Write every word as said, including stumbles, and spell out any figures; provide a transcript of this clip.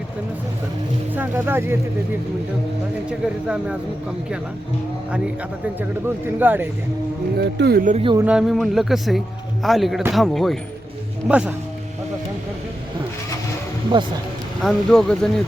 इथं नसेल तर सांगा, दाजी येते ते एक मिनटं. त्यांच्या घरीच आम्ही आज मुक्काम केला आणि आता त्यांच्याकडे दोन तीन गाड्या आहेत त्या. टू व्हीलर घेऊन आम्ही म्हणलं कसं आहे, अलीकडे थांबू. होय, बसा. हां, बसा. आम्ही दोघं जण.